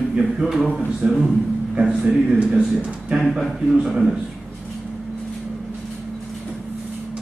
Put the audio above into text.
Για ποιο λόγο καθυστερεί η διαδικασία και αν υπάρχει κίνδυνος απέλαξης.